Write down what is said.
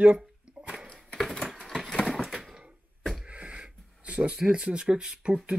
Så hele tiden skal ikke putte det.